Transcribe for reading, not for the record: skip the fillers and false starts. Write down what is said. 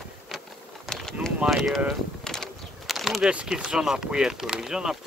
Nu deschid zona puietului. Zona